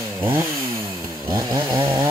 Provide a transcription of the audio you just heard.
(no speech)